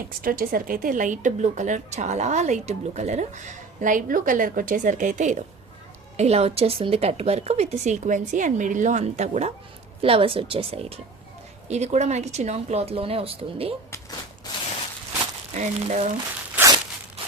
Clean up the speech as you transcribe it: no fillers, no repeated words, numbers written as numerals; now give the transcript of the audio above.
Next వచ్చేసరికి అయితే light blue colour, చాలా light blue colour. Light blue కలర్కి వచ్చేసరికి అయితే ఇదో ఇలా వచ్చేస్తుంది cut work with సీక్వెన్సీ and మిడిల్లో అంతా కూడా ఫ్లవర్స్ వచ్చేసాయి ఇట్లా. ఇది కూడా మనకి చినాన్ క్లాత్లోనే వస్తుంది. అండ్.